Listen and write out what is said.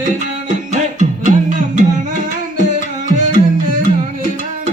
நானே.